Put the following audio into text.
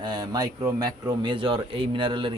Micro, macro, major এই মিনারেলের।